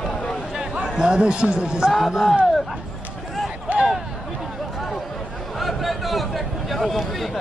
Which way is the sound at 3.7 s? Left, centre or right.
Right.